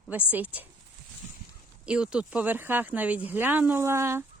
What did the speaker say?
Висить. І отут по верхах навіть глянула.